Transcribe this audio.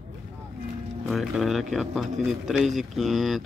Olha, galera, aqui a partir de 3.500.